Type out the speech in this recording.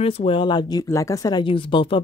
As well, like I said, I use both of